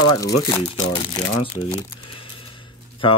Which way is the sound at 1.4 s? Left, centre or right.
Left.